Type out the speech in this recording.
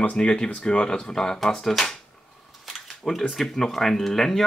Was Negatives gehört, also von daher passt es. Und es gibt noch ein Lanyard.